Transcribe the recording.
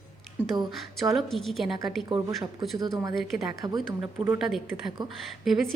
তো চলো কী কী কেনাকাটি করবো সব কিছু তো তোমাদেরকে দেখাবোই, তোমরা পুরোটা দেখতে থাকো। ভেবেছি।